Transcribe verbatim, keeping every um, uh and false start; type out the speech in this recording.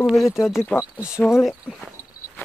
Come vedete oggi qua sole.